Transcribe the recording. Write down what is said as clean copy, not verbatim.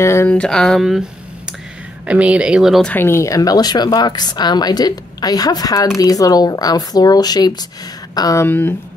And I made a little tiny embellishment box. I have had these little floral shaped